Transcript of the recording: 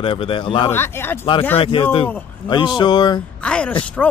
Whatever that a lot of crackheads do. Are you sure? I had a stroke.